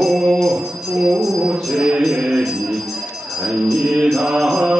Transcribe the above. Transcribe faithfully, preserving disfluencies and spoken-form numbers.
보제리 가리다.